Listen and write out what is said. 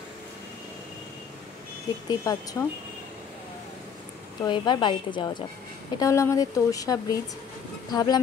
দেখতেই পাচ্ছ। তো এবার বাড়িতে যাওয়া যাক। এটা হলো আমাদের তোরসা ব্রিজ। ভাবলাম।